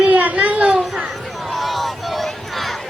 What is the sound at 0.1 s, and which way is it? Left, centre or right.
Children playing, right.